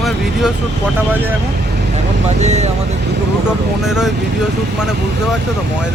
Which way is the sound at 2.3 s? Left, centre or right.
Centre.